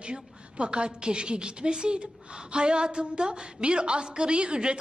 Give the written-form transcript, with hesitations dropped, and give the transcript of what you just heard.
Fakat keşke gitmeseydim. Hayatımda bir asgari ücret.